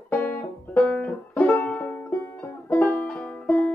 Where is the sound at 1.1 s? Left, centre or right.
Left.